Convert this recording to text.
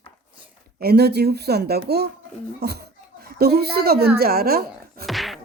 에너지 흡수한다고? 너 흡수가 뭔지 알아?